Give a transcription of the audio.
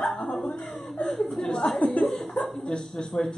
Just wait.